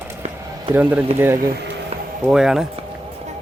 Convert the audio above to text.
തിരുവനന്തപുരം ജില്ലയിലേക്ക് പോവുകയാണ്.